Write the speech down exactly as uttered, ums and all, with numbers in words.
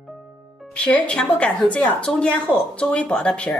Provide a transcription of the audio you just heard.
皮儿全部擀成这样，中间厚，周围薄的皮儿。